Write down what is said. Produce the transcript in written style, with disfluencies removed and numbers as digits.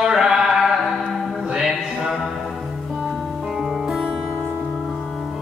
Rising sun.